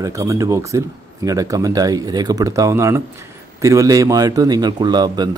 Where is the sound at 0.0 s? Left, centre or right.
Centre.